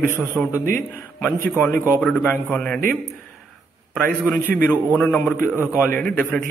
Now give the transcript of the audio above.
డిస్టెన్స్లో ఉంటుంది. మంచి colony, cooperative bank colony అండి. ప్రైస్ గురించి మీరు ఓనర్ నెంబర్కి కాల్ చేయండి, డెఫినెట్లీ.